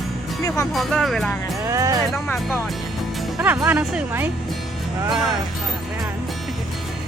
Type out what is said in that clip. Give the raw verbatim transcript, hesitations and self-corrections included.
มีความพร้อมตลอดเวลาไงก็เลยต้องมาก่อนไง เขาถามว่าอ่านหนังสือไหม ไม่อ่าน